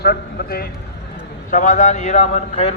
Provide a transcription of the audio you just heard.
60 मते, समाधान हिरामन खैर.